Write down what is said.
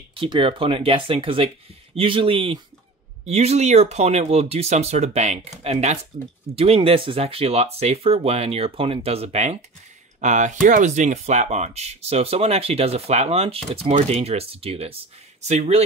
Keep your opponent guessing, because like usually your opponent will do some sort of bank, and that's doing this is actually a lot safer when your opponent does a bank. Here I was doing a flat launch. So if someone actually does a flat launch, it's more dangerous to do this. So you really